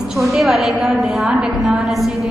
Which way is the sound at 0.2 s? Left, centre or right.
Centre.